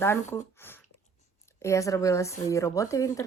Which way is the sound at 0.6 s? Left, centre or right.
Centre.